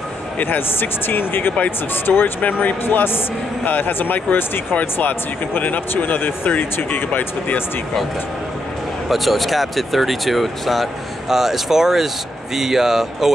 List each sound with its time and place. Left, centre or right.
0.4 s a man's voice: left
9.1 s speech: centre